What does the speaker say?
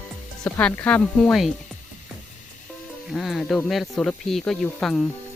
สะพานข้ามห้วย โดมแม่โสระพีก็อยู่ฝั่ง